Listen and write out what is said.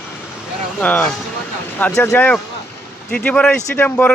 হ্যাঁ। আচ্ছা যাই হোক, টিটিপাড়া স্টেডিয়াম বড়।